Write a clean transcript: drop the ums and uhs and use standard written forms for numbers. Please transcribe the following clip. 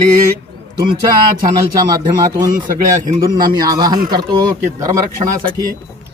तुमच्या चॅनलच्या माध्यमातून सगळ्या हिंदूंना मी आवाहन करतो की धर्मरक्षणासाठी.